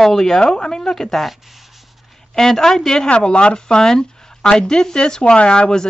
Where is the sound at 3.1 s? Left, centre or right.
Left.